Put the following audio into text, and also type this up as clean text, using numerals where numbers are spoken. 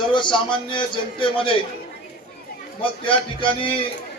सर्वसामान्य जनतेमध्ये मग त्या ठिकाणी.